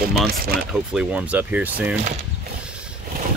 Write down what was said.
Months when it hopefully warms up here soon.